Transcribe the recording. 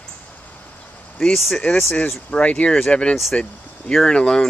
This is right here is evidence that urine alone